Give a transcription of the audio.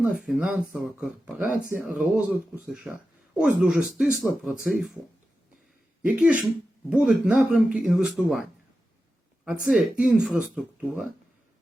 Фінансова корпорація розвитку США. Ось дуже стисло про цей фонд. Які ж будуть напрямки інвестування? А це інфраструктура,